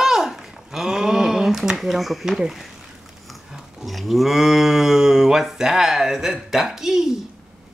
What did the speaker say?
Look! Great Aunt Nancy and Great Uncle Peter. Ooh, what's that? Is that Ducky?